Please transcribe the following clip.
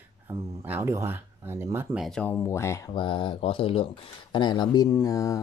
Áo điều hòa để mát mẻ cho mùa hè và có thời lượng. Cái này là pin.